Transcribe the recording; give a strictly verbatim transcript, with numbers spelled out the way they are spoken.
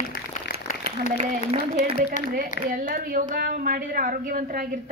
ಆಮೇಲೆ ಇನ್ನೊಂದು ಹೇಳಬೇಕಂದ್ರೆ, ಎಲ್ಲರೂ ಯೋಗ ಮಾಡಿದರೆ ಆರೋಗ್ಯವಂತರಾಗಿರ್ತಾರೆ.